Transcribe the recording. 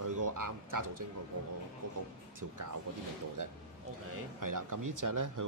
佢個啱加酒精嗰個調教嗰啲味道啫。係啦，咁呢只咧佢。